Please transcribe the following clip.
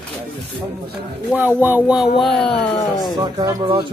Waouh, waouh, waouh, waouh. Ça, quand même, là.